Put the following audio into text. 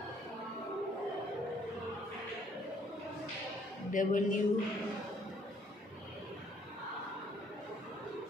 W.